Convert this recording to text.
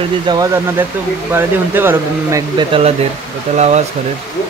যাওয়া যায় না, দেখতে বাড়ি দিয়ে হুনতে পারো মেঘ বেতালা দের, বেতালা আওয়াজ করে।